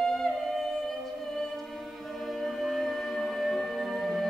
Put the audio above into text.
(no speech)